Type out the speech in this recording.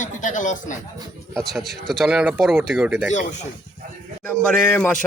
একটি টাকা লস নাই। আচ্ছা আচ্ছা, তো চলেন আমরা পরবর্তী গরুটি দেখি। অবশ্যই। নাম্বারে।